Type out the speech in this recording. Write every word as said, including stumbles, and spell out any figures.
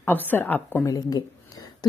अवसर आपको मिलेंगे। तो।